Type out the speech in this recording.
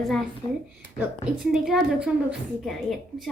Özel seri. Yok, içindekiler 99 sticker. 70.